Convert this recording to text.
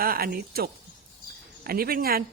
อันนี้จก อันนี้เป็นงาน